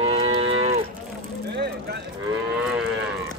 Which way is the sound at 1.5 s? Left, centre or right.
Right.